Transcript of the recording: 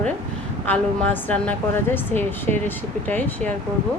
আলু মাছ রান্না করা যায় সেই রেসিপিটাই শেয়ার করব।